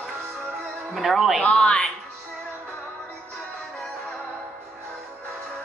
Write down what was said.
I mean, they're all angels. Gone.